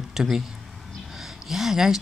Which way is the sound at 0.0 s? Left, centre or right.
Centre.